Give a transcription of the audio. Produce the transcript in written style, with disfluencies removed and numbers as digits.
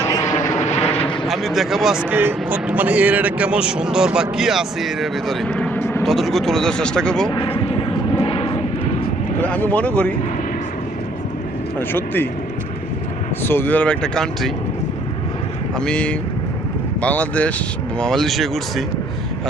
আমি দেখাবো আজকে কত মানে এই এরিয়াটা কেমন সুন্দর বা কি আছে এরিয়ার ভিতরে, ততটুকু তুলে ধরার চেষ্টা করবো। তবে আমি মনে করি মানে সত্যি সৌদি আরব একটা কান্ট্রি। আমি বাংলাদেশ, মালয়েশিয়া ঘুরছি।